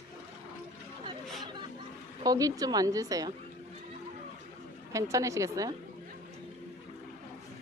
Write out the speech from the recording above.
거기 좀 앉으세요. 괜찮으시겠어요?